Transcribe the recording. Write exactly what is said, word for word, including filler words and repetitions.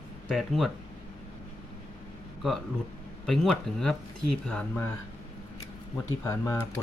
แปดงวด ก็หลุดไปงวดหนึ่งครับที่ผ่านมา งวดที่ผ่านมาผล